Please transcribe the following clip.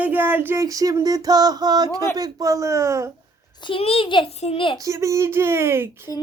Gelecek şimdi Taha köpek balığı. Seni yiyecek seni. Kim yiyecek?